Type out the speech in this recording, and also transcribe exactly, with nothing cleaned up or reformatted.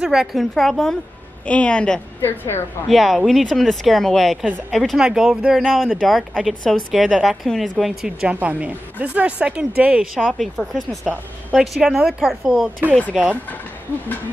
A raccoon problem, and they're terrifying. Yeah, we need someone to scare them away, because every time I go over there now in the dark, I get so scared that raccoon is going to jump on me. This is our second day shopping for Christmas stuff. Like, she got another cart full two days ago.